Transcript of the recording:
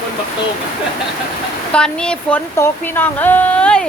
คนบักโต้ง ตอนนี้ฝนตกพี่น้องเอ้ย